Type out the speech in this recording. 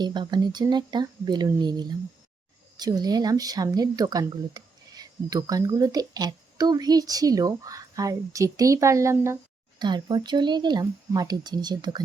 বাবানের জন্য একটা বেলুন নিয়ে নিলাম। চলে এলাম সামনের দোকানগুলোতে। দোকানগুলোতে এত ভিড় ছিল আর যেতেই পারলাম না। তারপর চলে গেলাম মাটির জিনিসের দোকানে।